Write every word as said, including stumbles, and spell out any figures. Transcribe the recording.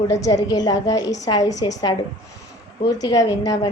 కూడా జరిగేలాగా ఈ సాయి చేస్తాడు. పూర్తిగా విన్నావంటే.